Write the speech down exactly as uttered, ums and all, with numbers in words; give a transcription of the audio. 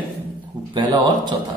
पहला और चौथा।